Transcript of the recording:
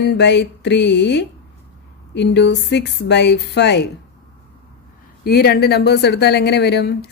By 3 into 6 by 5. ഈ രണ്ട് numbers എടുത്താൽ എങ്ങനെ വരും?